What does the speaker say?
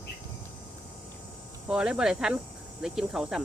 พอเลยบ่ได้ทันได้กินข้าวซ้ำ